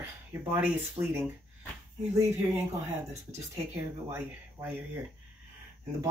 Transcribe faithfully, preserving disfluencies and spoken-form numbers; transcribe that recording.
Your body is fleeting. When you leave here, you ain't gonna have this, but just take care of it while you're, while you're here. And the